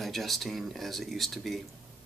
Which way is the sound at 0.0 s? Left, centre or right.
Centre.